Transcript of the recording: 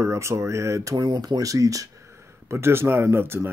I'm sorry, had 21 points each, but just not enough tonight.